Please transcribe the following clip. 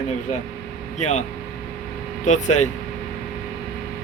Вже дня. То цей.